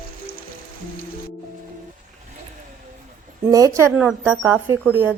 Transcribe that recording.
Nature ನೋಡ್ತಾ coffee ಕುಡಿಯೋದು.